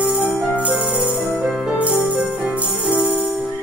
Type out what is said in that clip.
(no speech)